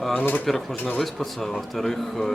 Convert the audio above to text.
Ну, во-первых, можно выспаться, во-вторых,